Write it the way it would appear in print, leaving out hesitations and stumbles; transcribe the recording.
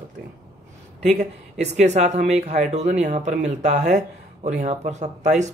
करते हैं, ठीक है। इसके साथ हमें एक हाइड्रोजन यहाँ पर मिलता है और यहाँ पर 27।